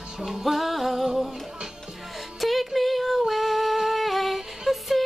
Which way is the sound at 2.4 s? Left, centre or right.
Centre.